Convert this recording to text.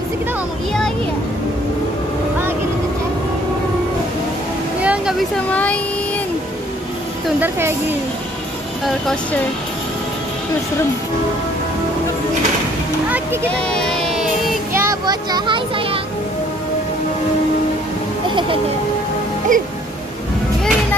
Terus kita ngomong iya lagi ya. Oh, lagi lucu cek. Ya nggak bisa main. Tuh ntar kayak gini. Roller coaster. Tuh serem. Oke, kita naik. Ya bocah, hai sayang. Yuk.